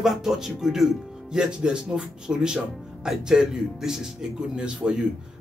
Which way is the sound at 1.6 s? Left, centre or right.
Right.